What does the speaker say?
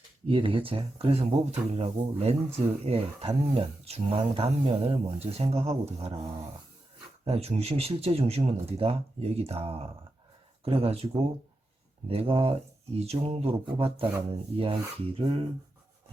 이해되겠지? 그래서 뭐부터 그리라고? 렌즈의 단면, 중앙 단면을 먼저 생각하고 들어가라. 그다음에 중심, 실제 중심은 어디다? 여기다. 그래가지고 내가 이 정도로 뽑았다라는 이야기를.